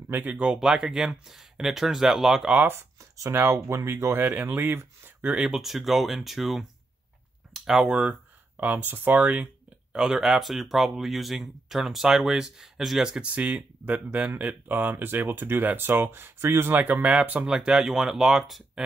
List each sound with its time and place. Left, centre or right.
0.1 s speech: right
0.6 s speech: centre
2.5 s speech: right
5.3 s speech: centre
8.5 s speech: right
9.9 s speech: centre